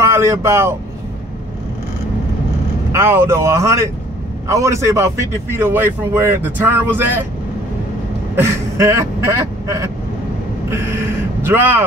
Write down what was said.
Probably about, I don't know, 100, I want to say about 50 feet away from where the turn was at. Drive.